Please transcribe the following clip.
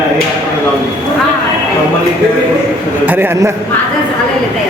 अरे अण्णा. माझं झालेलं.